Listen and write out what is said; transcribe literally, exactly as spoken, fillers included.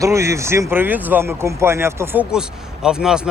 Друзі, всім привіт! З вами компанія «Автофокус». А в нас на